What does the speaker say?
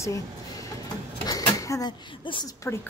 See. And then this is pretty